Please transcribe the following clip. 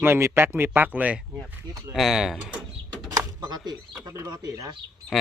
ไม่มีแป๊กมีปักเลย เงียบกริบเลย ปกติถ้าเป็นปกตินะ